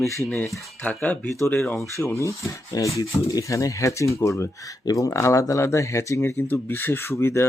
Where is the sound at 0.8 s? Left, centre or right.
Left.